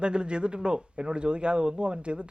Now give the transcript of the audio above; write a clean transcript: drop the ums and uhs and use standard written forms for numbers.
എന്തെങ്കിലും ചെയ്തിട്ടുണ്ടോ? എന്നോട് ചോദിക്കാതെ ഒന്നും അവൻ ചെയ്തിട്ടില്ല.